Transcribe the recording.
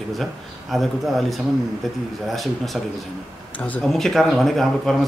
छ। आजको त अहिलेसम्म त्यति राशि उठ्न सकेको छैन। मुख्य कारण भनेको हाम्रो कर्म।